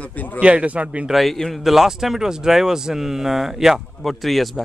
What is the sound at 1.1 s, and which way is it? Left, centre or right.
Speech, centre.